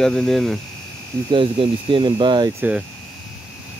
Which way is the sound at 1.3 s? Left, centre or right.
Right.